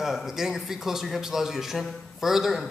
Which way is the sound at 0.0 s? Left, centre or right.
Centre.